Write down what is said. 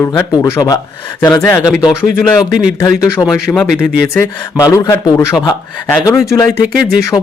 বালুরঘাট পৌরসভা। জানা যায়, আগামী 10ই জুলাই অবধি নির্ধারিত সময়সীমা বেঁধে দিয়েছে বালুরঘাট পৌরসভা। 11ই জুলাই থেকে যে সব